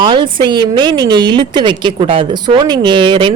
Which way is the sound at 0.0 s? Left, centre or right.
Right.